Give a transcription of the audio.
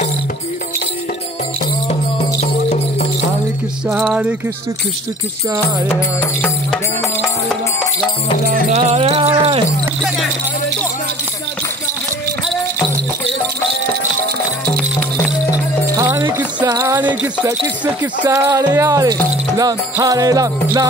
Hare Krishna, Hare Krishna, Krishna Krishna, Hare Hare, Rama Hare Rama, Rama Rama, Hare Hare. Hare Krishna, Hare Krishna, Krishna Krishna, Hare Hare, Ram Hare Ram, Ram.